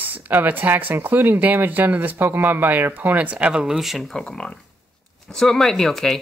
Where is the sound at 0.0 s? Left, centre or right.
Right.